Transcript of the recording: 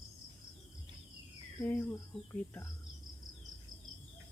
Ayan yung akong kita.